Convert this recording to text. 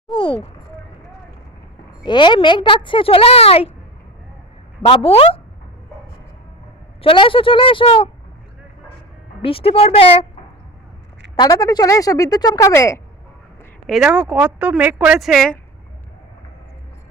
এই মেঘ ডাকছে, চলে আয় বাবু, চলে এসো, চলে এসো, বৃষ্টি পড়বে, তাড়াতাড়ি চলে এসো, বিদ্যুৎ চমকাবে। এই দেখো কত মেঘ করেছে।